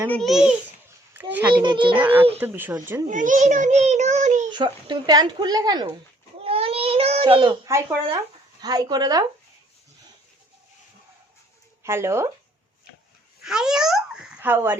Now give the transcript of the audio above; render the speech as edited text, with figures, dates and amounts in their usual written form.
দেশ স্বাধীনের জন্য আত্মবিসর্জন দিয়েছিল। তুমি প্যান্ট খুললে কেন? চলো হাই করে দাও, হাই করে দাও। Hello, hello, how are.